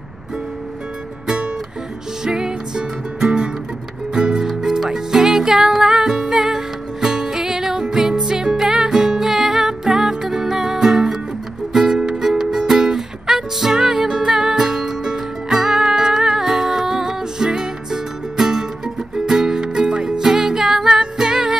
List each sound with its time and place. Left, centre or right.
2.2 s music: centre